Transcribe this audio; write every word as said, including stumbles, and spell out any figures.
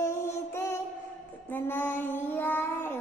हिते कितना ही आए।